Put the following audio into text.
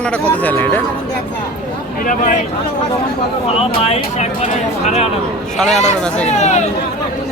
এটা কত চাইলেন এটা? এটা ভাই 22, একবারে 18.5। 18.5 বেচা কিনা।